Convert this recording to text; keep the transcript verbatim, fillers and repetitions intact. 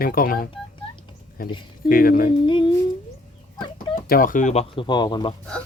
นมกล้องนะครับ อันนี้คือกันเลย เจ้าว่าคือบ่คือพ่อเพิ่นบ่?